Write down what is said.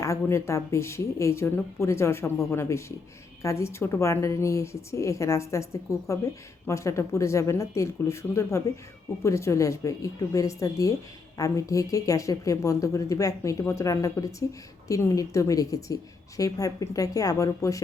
আগুনের তাপ বেশি, এই জন্য পুড়ে যাওয়ার সম্ভাবনা বেশি। কাজেই ছোটো বার্নারে নিয়ে এসেছি। এখানে আস্তে আস্তে কুক হবে, মশলাটা পুড়ে যাবে না, তেলগুলো সুন্দরভাবে উপরে চলে আসবে। একটু বেরেস্তা দিয়ে আমি ঢেকে গ্যাসের ফ্লেম বন্ধ করে দিব। 1 মিনিটের মতো রান্না করেছি, 3 মিনিট দমে রেখেছি। সেই ফ্রাই প্যানটাকে আবারও পরিষ্কার।